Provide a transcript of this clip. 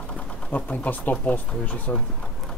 Da pumpa 100% više sad.